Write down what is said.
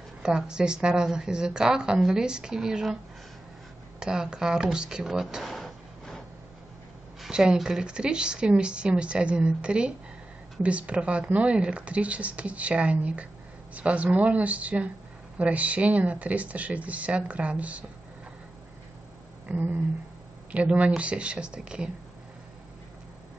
Так, здесь на разных языках, английский вижу. Так, а русский вот. Чайник электрический, вместимость 1,3, беспроводной электрический чайник с возможностью вращения на 360 градусов. Я думаю, они все сейчас такие.